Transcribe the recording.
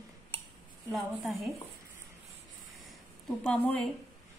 लावत आहे. तुपामुळे.